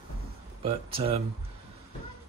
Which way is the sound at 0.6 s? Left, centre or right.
Centre.